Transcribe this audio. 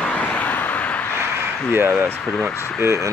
Yeah, that's pretty much it in